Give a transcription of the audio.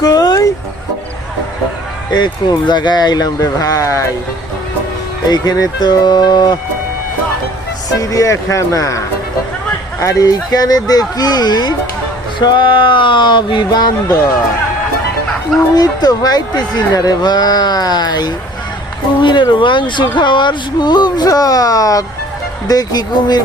কই? এ কোন জায়গায় আইলাম রে ভাই? এইখানে তো চিড়িয়াখানা, আর এইখানে দেখি সবই বান্দর। কুমির তো পাইতেছি না রে ভাই। কুমিরের মাংস খাওয়ার খুব শখ, দেখি কুমির।